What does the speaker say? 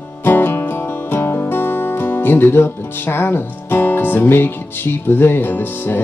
Ended up in China, 'cause they make it cheaper there, they say.